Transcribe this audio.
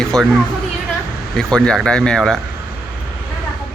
มีคนอยากได้แมวแล้ว